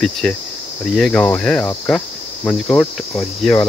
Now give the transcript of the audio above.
पीछे। और ये गांव है आपका मंजकोट और ये वाला।